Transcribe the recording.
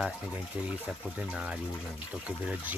Vlasnika interesa po denarju in to, kar bi rad.